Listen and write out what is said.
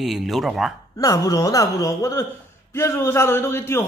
留着玩。那不中，那不中，我这别墅啥东西都给订。